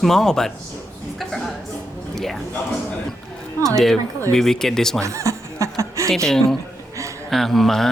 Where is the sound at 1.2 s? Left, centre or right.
Centre.